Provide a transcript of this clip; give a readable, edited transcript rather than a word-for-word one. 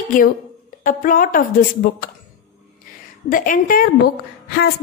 Give a plot of this book. The entire book has